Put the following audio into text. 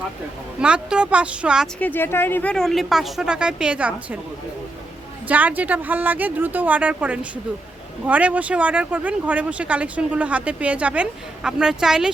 মাত্র 500। আজকে যেটাই নেবেন অনলি 500 টাকায় পেয়ে যাচ্ছেন। যার যেটা ভাল লাগে দ্রুত অর্ডার করেন, শুধু ঘরে বসে অর্ডার করবেন, ঘরে বসে কালেকশনগুলো হাতে পেয়ে যাবেন। আপনারা চাইলে।